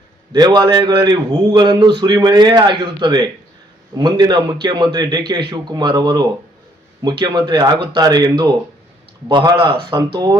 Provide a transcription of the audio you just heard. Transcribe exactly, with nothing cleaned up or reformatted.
ದೇವಾಲಯಗಳಲ್ಲಿ ಹೂಗಳನ್ನು ಸುರಿಮಳೆಯೇ ಆಗಿರುತ್ತದೆ. ಮುಂದಿನ ಮುಖ್ಯಮಂತ್ರಿ ಡಿ ಕೆ ಶಿವಕುಮಾರ್ ಅವರು ಮುಖ್ಯಮಂತ್ರಿ ಆಗುತ್ತಾರೆ ಎಂದು ಬಹಳ ಸಂತೋಷ.